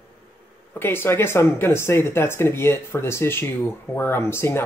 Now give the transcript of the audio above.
Okay, so I guess I'm going to say that that's going to be it for this issue where I'm seeing that